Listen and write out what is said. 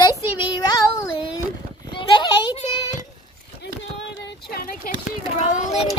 They see me rolling. They hating. And they're trying to catch me rolling.